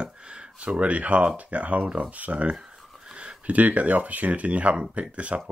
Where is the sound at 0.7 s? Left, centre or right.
Right.